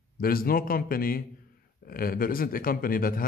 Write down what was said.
There is no company, there isn't a company that